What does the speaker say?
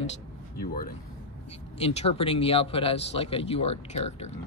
UARTing. Interpreting the output as like a UART character.